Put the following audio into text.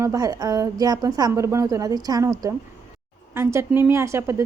जे आपण सांबार बनवतो ना ते छान होतं. आणि चटणी मी अशा पद्धतीने.